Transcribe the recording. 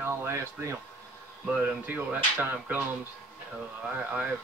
I'll ask them. But until that time comes, I